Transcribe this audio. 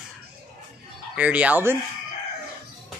Here the Albin.